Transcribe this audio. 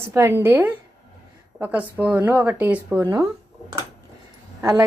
పసుపు అండి ఒక స్పూను, ఒక టీ స్పూను. అలాగే.